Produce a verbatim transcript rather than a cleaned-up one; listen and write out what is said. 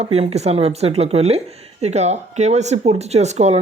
PM Kisan వెబ్సైట్లోకి వెళ్ళి ఇక కేవైసీ పూర్తి చేసుకోవాలంటే.